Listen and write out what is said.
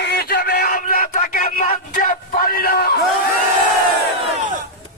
হিসেবে আমরা তাকে মানতে পারি না।